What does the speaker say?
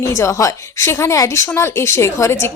নিয়ে যাওয়া হয়। সেখানে অ্যাডিশনাল এসে ঘরে।